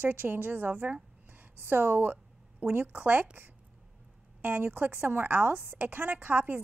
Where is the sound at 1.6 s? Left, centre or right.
Right.